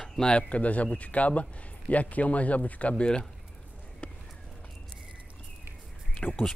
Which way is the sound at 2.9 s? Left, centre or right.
Left.